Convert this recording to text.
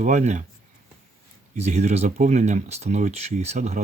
Із гідрозаповненням становить 60